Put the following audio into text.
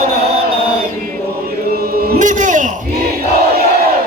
누구?